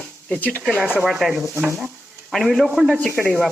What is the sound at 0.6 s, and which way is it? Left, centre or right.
Stir, centre.